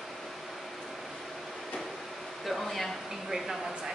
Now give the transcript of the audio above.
They're only engraved on one side.